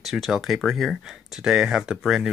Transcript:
Two-Tail Caper here. Today I have the brand new